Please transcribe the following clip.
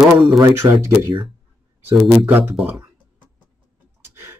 On the right track to get here. So we've got the bottom.